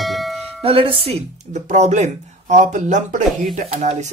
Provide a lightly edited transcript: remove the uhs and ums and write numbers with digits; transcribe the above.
Now let us see the problem of lumped heat analysis.